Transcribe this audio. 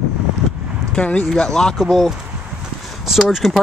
Kind of neat. You got lockable storage compartments.